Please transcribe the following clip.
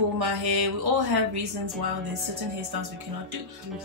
Pull my hair. We all have reasons why there's certain hairstyles we cannot do.